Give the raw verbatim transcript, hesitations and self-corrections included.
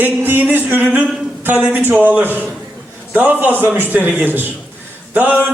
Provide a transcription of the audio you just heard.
Ektiğiniz ürünün talebi çoğalır. Daha fazla müşteri gelir. Daha